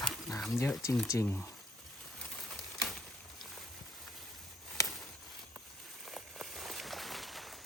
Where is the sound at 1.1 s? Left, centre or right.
Left.